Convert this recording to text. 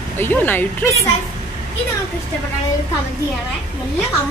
അയ്യോ, night dress. ഇത് നിങ്ങൾക്ക് ഇഷ്ടപ്പെട്ടാണെങ്കിൽ കമന്റ് ചെയ്യണേ. എല്ലാം.